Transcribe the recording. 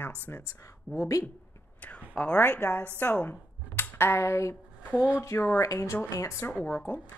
Announcements will be. All right, guys. So I pulled your Angel Answer Oracle.